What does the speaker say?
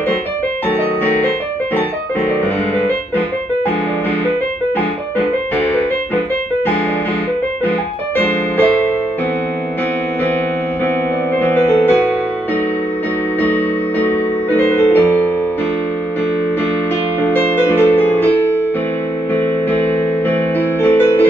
(no speech)